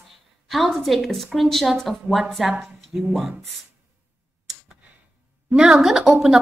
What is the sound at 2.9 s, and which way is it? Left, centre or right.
Speech, right.